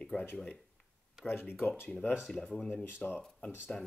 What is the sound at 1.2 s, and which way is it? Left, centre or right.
Speech, left.